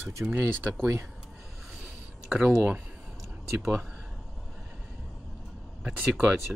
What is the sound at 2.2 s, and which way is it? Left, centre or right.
Speech, centre.